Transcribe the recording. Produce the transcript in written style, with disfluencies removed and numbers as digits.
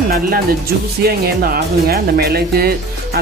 நல்லா அந்த ஜூஸியாக இங்கேருந்து ஆகுங்க. அந்த மிளகு.